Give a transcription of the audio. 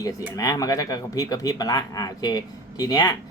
กับ C เห็นไหมมันก็จะกระพริบกระพริบมาละโอเค ทีเนี้ย